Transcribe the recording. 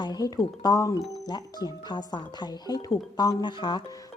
ให้ถูกต้อง และเขียนภาษาไทยให้ถูกต้องนะคะ